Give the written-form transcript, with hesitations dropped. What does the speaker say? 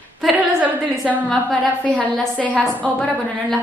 Pero lo suelo utilizar más para fijar las cejas o para ponerlo en las